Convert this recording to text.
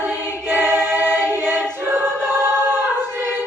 Велике є чудо.